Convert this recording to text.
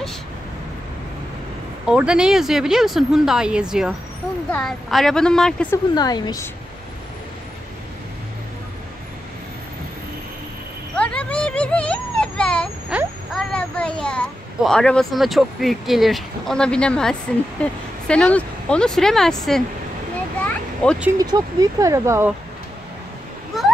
Orada ne yazıyor biliyor musun? Hyundai yazıyor. Hyundai. Arabanın markası Hyundai'miş. Arabaya bineyim mi ben? Ha? Arabaya. O arabasına çok büyük gelir. Ona binemezsin. Sen onu süremezsin. Neden? O çünkü çok büyük araba o. Bu?